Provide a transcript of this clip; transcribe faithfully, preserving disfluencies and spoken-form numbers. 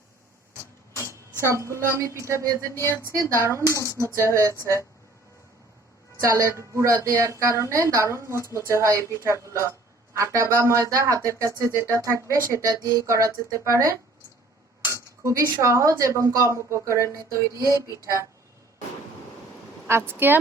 সবগুলো আমি পিঠা ভেজে নিয়েছি, দারুণ মুচমুচে হয়েছে। চালের গুঁড়া দেওয়ার কারণে দারুণ মুচমুচে হয় এই পিঠাগুলো। আটা বা ময়দা হাতের কাছে যেটা থাকবে সেটা দিয়েই করা যেতে পারে। খুবই সহজ এবং কম উপকরণে তৈরি এই পিঠা। আজকে।